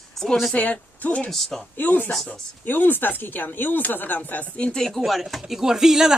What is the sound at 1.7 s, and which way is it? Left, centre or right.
Speech, left.